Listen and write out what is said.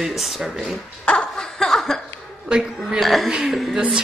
Disturbing. Like, really, really disturbing.